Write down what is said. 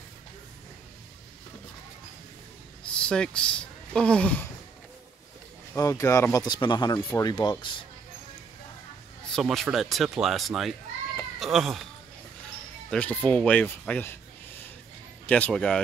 6. Oh. Oh God, I'm about to spend 140 bucks. So much for that tip last night. Ugh. There's the full wave. I guess what, guys?